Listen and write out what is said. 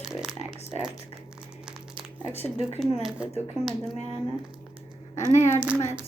Verin arkadaşlar artık. Arkadaşlar dökülmedi. Dökemedim yani. Anne yardım et.